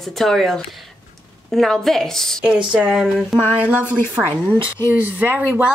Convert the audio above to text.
Tutorial. Now this is my lovely friend who's very well